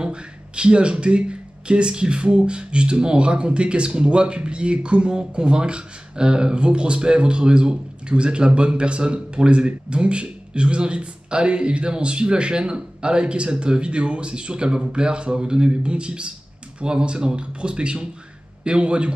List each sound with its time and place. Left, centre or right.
0.0 s a man's voice: right
15.8 s speech: right